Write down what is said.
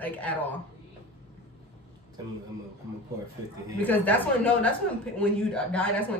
Like at all. I'm gonna pour 50 here. Because that's when, no, that's when you die, that's when